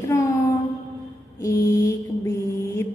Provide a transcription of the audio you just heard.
3, 1, 2.